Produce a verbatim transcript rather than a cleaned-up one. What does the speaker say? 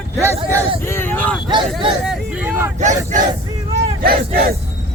Justice! Justice! Justice! Justice!